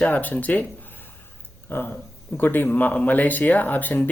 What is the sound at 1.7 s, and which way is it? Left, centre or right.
Speech, left.